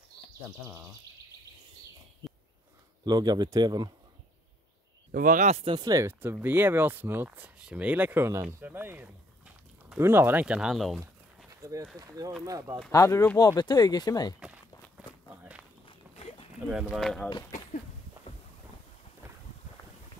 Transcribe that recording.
Den pennan, va? Loggar vi tvn. Då var rasten slut och beger vi oss mot kemilektionen. Kemin! Undrar vad den kan handla om. Jag vet inte, vi har ju med bara. Hade du bra betyg i kemi? Nej. Jag vet inte vad jag hade.